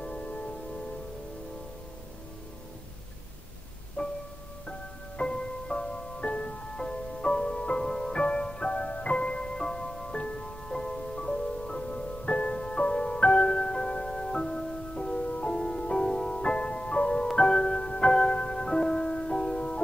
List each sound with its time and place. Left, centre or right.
0.0 s music: left
4.0 s music: left
13.5 s music: centre